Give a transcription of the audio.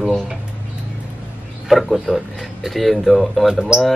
Burung perkutut. Jadi untuk teman-teman